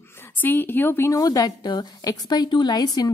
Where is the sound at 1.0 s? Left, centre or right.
Left.